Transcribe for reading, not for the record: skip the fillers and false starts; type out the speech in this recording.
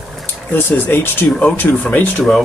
This is H2O2 from H2O.